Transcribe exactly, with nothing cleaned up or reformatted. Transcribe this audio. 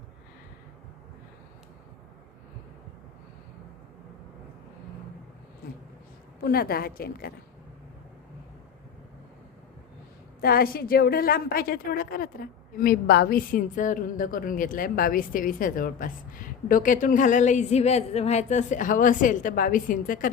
पुन्हा दहा चेन करा. तर अशी जेवढं लांब पाहिजे तेवढं करत राहा. मी बावीस इंच रुंद करून घेतलं आहे, बावीस तेवीस आहे जवळपास. डोक्यातून घालायला इझी व्हायचं असे हवं असेल तर बावीस इंच कर.